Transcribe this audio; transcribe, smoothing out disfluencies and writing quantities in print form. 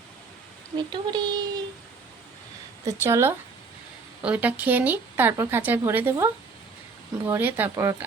মিটুরি। তো চলো ওইটা খেয়ে নিক, তারপর খাঁচায় ভরে দেব, ভরে তারপর।